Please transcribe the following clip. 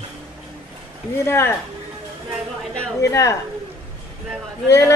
Duyên à. Bà gọi đâu? Duyên à. Bà gọi. Duyên.